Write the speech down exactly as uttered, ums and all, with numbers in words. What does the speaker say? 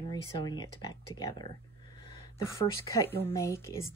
And resewing it back together. The first cut you'll make is